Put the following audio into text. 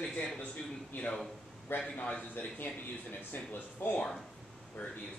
An example, the student, recognizes that it can't be used in its simplest form, where he is.